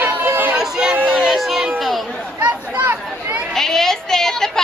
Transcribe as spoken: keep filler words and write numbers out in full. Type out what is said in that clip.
Lo siento, lo siento. Este, este.